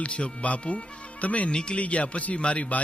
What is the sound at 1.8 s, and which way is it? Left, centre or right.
Speech, left.